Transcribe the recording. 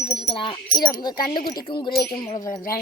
போட்டுக்கலாம். இது நம்ம கண்ணுக்குட்டிக்கும் குதிரைக்கும் போட போகிறோம்.